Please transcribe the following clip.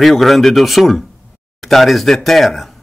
Rio Grande do Sul, hectares de terra.